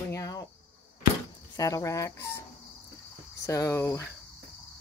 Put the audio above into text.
Out saddle racks. So.